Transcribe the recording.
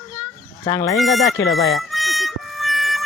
चांगला इंगा दाखवला बाया.